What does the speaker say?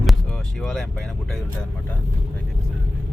So శివాలయం పైన గుట్ట ఉంటుంది అనమాట. పైకి.